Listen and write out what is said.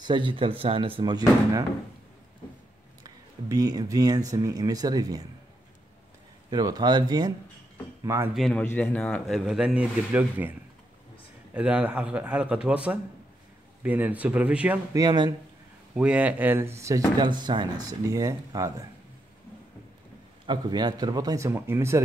Sagittal sinus الموجود هنا ب vein نسميه emissary vein، يربط هذا ال vein مع ال vein الموجودة هنا بهذني ال diploic vein. إذا هذا حلقة وصل بين ال superficial ويا من؟ ويا ال sagittal sinus اللي هي هذا. اكو vein ات تربطه يسموه emissary.